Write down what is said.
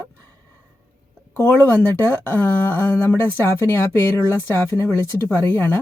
Call വന്നിട്ട് നമ്മുടെ സ്റ്റാഫിനെ, ആ പേരുള്ള സ്റ്റാഫിനെ വിളിച്ചിട്ട് പറയുകയാണ്.